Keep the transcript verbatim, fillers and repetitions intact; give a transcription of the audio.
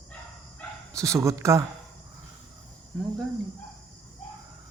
Susugot ka. Mo gani.